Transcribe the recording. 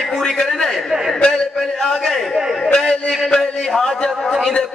پوری کریندے۔ پہلے پہلے آ ڳئے، پہلی پہلی حاجت ایندے